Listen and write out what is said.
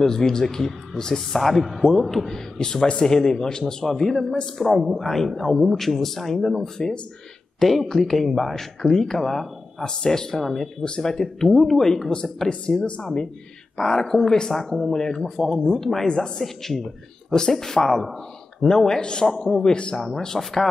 Meus vídeos aqui, você sabe quanto isso vai ser relevante na sua vida, mas por algum motivo você ainda não fez, tem o clique aí embaixo, clica lá, acesse o treinamento, que você vai ter tudo aí que você precisa saber para conversar com uma mulher de uma forma muito mais assertiva. Eu sempre falo, não é só conversar, não é só ficar